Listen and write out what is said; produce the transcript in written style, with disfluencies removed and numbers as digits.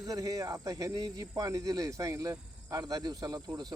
जर हे आता ह्याने जी पाणी दिलंय, सांगितलं 8-10 दिवसाला थोडंसं.